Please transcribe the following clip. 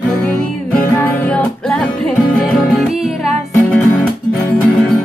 Vira yo la prendero vivir así.